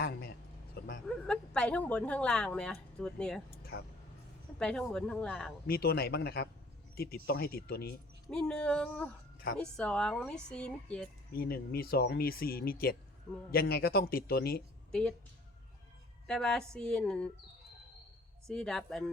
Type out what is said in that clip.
างแม่ ส่วนมาก มันไปทั้งบนทั้งล่างแหม่สูตรเนี่ย ครับ มันไปทั้งบนทั้งล่าง มีตัวไหนบ้างนะครับ ที่ติดต้องให้ติดตัวนี้ มีหนึ่ง ครับ มีสองมีสี่มีเจ็ด มีหนึ่งมีสองมีสี่มีเจ็ด แม่น ยังไงก็ต้องติดตัวนี้ ติด แต่ว่าสี่นั่นสี่ดับอัน